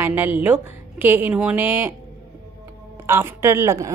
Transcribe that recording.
Final look के इन्होंने after.